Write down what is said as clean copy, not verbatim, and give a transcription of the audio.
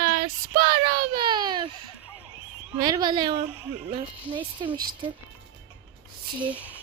Spar over. Merhaba Leon. Ne istemiştin?